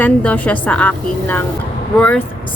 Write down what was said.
Send daw siya sa akin ng worth.